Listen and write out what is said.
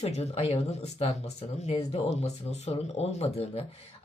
Çocuğun ayağının ıslanmasının, nezle olmasının sorun olmadığını,